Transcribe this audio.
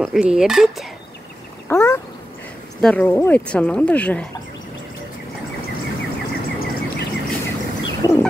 Лебедь. А? Здоровается, надо же.